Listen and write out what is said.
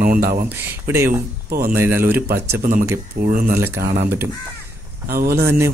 കൊണ്ടാവാം ഇവിടെ എപ്പോൾ വന്നു കഴിഞ്ഞാലും ഒരു പച്ചപ്പ് നമുക്ക് എപ്പോഴും നല്ല കാണാൻ പറ്റും. അതുപോലെ തന്നെ.